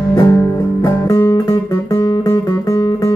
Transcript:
(no speech)